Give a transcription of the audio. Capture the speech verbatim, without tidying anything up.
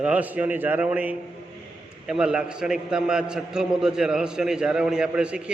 રહસ્યોની જાળવણી, એમાં લાક્ષણિકતામાં છઠ્ઠો મુદ્દો છે રહસ્યોની જાળવણી આપણે શીખીએ.